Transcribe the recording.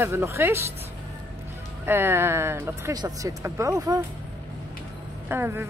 Hebben we nog gist. En dat gist dat zit erboven. En we